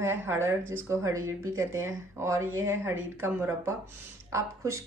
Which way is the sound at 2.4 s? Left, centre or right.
Right.